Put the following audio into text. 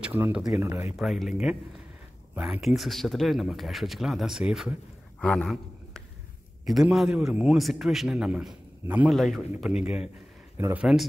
வச்சுக்கணுன்றது என்னோடய அபிப்பிராயம் இல்லைங்க. பேங்கிங் சிஸ்டத்தில் நம்ம கேஷ் வச்சுக்கலாம், அதான் சேஃபு. ஆனால் இது மாதிரி ஒரு 3 சுச்சுவேஷனை நம்ம லைஃப், இப்போ நீங்கள் என்னோடய ஃப்ரெண்ட்ஸ்.